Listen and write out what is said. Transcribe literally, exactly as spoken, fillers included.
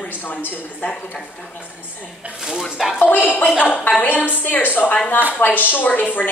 Memory's going too, because that quick I forgot what I was going to say. Stop. Oh, wait, wait, no. I ran upstairs, so I'm not quite sure if Renee.